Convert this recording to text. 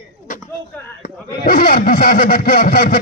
इस बार दिशा से भटके ऑफसाइड से।